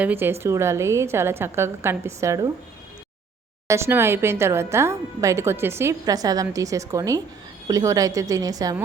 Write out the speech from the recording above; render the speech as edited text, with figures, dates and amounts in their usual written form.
అవి చేసి చూడాలి, చాలా చక్కగా కనిపిస్తాడు. దర్శనం అయిపోయిన తర్వాత బయటకు వచ్చేసి ప్రసాదం తీసేసుకొని పులిహోర అయితే తినేసాము.